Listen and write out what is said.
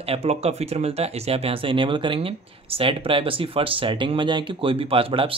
AppLock का feature मिलता है, इसे आप यहाँ से इनेबल करेंगे। Set privacy first setting में जाएंगे, कोई भी पासवर्ड आप